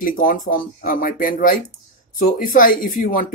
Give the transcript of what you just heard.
gone from my pen drive. So if you want